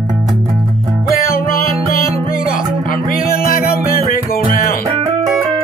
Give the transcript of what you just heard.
Well, run, run, Rudolph, I'm reeling like a merry-go-round.